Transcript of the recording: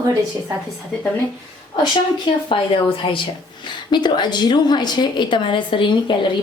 ઘટે છે, સાથે સાથે તમને અસંખ્ય ફાયદાઓ થાય છે. મિત્રો, આ જીરું હોય છે એ તમારા શરીરની કેલરી